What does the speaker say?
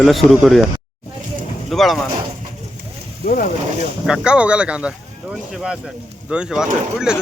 सुरू करूया. दुबाळा माल. 2000. काका भाव गेला कांदा? 262. 262. कुठले?